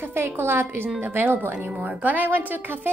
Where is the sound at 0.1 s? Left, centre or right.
Right.